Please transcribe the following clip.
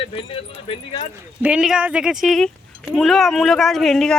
ভেন্ডি গাছ দেখেছি, মূলো গাছ, ভেন্ডি গাছ।